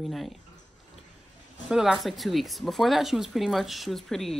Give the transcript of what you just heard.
Night for the last like 2 weeks. Before that, she was pretty